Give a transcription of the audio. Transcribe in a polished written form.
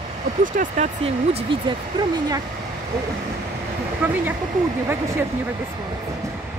Opuszcza stację Łódź Widzew w promieniach popołudniowego sierpniowego słońca.